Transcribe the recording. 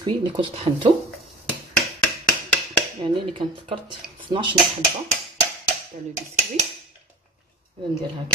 اللي كنت طحنته، يعني اللي كنت ذكرت 12 حبه تاع le biscuit. نديرها.